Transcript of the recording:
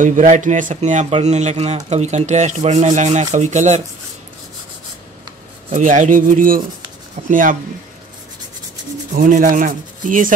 कभी ब्राइटनेस अपने आप बढ़ने लगना, कभी कंट्रास्ट बढ़ने लगना, कभी कलर, कभी ऑडियो वीडियो अपने आप होने लगना, ये सब।